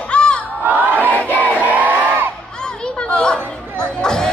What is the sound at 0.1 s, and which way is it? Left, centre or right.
Crowd, left.